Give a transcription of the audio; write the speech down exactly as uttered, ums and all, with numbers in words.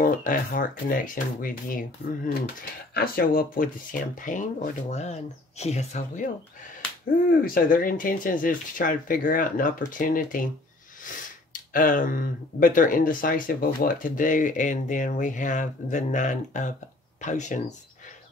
Want a heart connection with you. Mm-hmm. I show up with the champagne or the wine. Yes, I will. Ooh, so their intentions is to try to figure out an opportunity. Um, but they're indecisive of what to do. And then we have the Nine of Potions.